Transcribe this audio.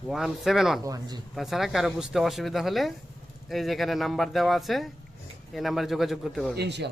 171। 1 জি। তাছাড়া কারো বুঝতে অসুবিধা হলে এই যেখানে নাম্বার দেওয়া আছে, এই নাম্বারে যোগাযোগ করতে পারবে। ইনশাআল্লাহ।